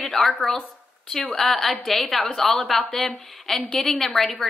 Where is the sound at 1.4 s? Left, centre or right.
Centre.